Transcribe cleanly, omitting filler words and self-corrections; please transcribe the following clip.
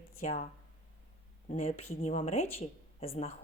Необхідні вам речі знаходяться.